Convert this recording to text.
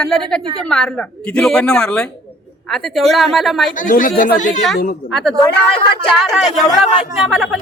आणलं नाही का तिथे मारलं. किती लोकांना मारलंय? आता तेवढं आम्हाला माहित नाही. दोनच जण होते ते, दोनच जण. आता दोन आहे का चार आहे एवढं माहित नाही आम्हाला पण.